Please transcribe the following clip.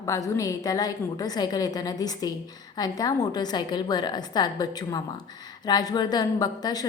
बाजूने त्याला एक मोटरसायकल येताना दिसते आणि त्या मोटरसायकलवर असतात बच्चू मामा. राजवर्धन बघता.